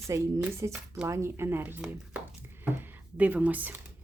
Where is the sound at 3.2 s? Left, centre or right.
Right.